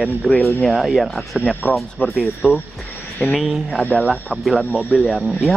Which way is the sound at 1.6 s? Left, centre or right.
Left.